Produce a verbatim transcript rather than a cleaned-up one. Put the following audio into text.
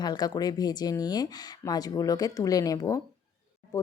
হালকা করে ভেজে নিয়ে মাছগুলোকে তুলে নেব।